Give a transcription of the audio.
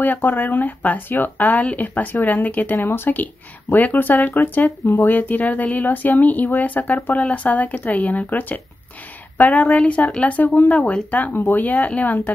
Voy a correr un espacio al espacio grande que tenemos aquí. Voy a cruzar el crochet, voy a tirar del hilo hacia mí y voy a sacar por la lazada que traía en el crochet. Para realizar la segunda vuelta voy a levantar